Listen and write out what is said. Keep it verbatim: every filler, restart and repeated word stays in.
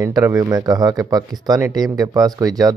Interview में कहा कि पाकिस्तानी टीम के पास कोई जादू।